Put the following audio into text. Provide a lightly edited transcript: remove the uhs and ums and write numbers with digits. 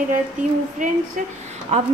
रहती हूँ फ्रेंड्स। अब।